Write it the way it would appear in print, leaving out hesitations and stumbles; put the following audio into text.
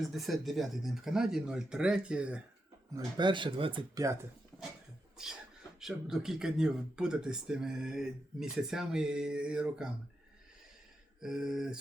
69-й день в Канаді, 03, 01, 25. Ще буду кілька днів путатись з тими місяцями і роками.